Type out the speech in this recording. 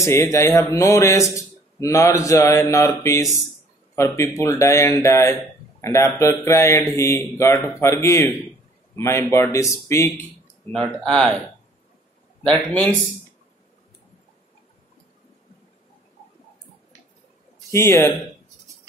Says, I have no rest, nor joy, nor peace, for people die and die, and after cried he, God forgive, my body speak, not I. That means here